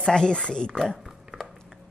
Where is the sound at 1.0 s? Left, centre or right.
Centre.